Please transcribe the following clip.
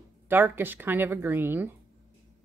Darkish kind of a green.